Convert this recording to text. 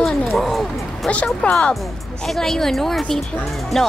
What's your problem? Act like you ignoring people. No,